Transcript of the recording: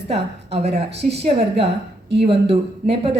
ಅವರ ಶಿಷ್ಯವರ್ಗ ಈ ಒಂದು ನೆಪದ.